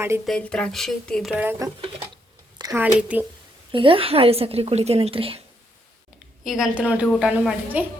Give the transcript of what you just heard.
ಮಾಡಿದ್ದೆ. ಇಲ್ಲಿ ದ್ರಾಕ್ಷಿ ಐತಿ, ಇದ್ರೊಳಗೆ ಹಾಲೈತಿ. ಈಗ ಹಾಲು ಸಕ್ಕರೆ ಕುಡಿತೇನಂತ್ರಿ. ಈಗಂತೂ ನೋಡ್ರಿ ಊಟನೂ ಮಾಡಿದ್ವಿ.